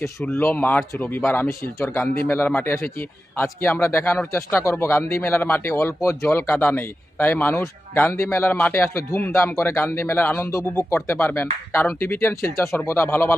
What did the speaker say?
16 March রবিবার আমি শিলচর গান্ধী মেলার মাঠে এসেছি। আজকে আমরা দেখানোর চেষ্টা করব গান্ধী মেলার মাঠে অল্প জল কাদা নেই, তাই মানুষ গান্ধী মেলার মাঠে আসলে ধুমধাম করে গান্ধী মেলার আনন্দ উপভোগ করতে পারবেন। কারণ TV10 Silchar সর্বদা ভালো ভালো।